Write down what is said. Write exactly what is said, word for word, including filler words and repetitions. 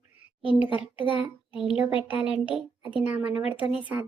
నిన్ను కరెక్ట్గా లైన్లో పెట్టాలంటే అది నా మనవడితోనే సాధ్యం.